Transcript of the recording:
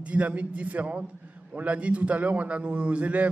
Dynamique différente. On l'a dit tout à l'heure, on a nos élèves.